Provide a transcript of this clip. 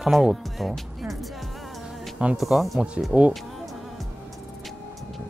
卵と、なんとか餅を。